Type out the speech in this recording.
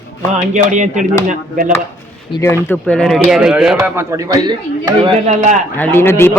ಹಂಗೆ ಹೊಡಿ ಅಂತ ಹೇಳಿ ನಿನ್ನ ಬೆಲ್ಲವ. ಇಲ್ಲಿ ಹಣ್ಣು ತುಪ್ಪ ಎಲ್ಲ ರೆಡಿ ಆಗೈತೆ. ಇದೆಲ್ಲ. ಅಲ್ಲಿನೂ ದೀಪ.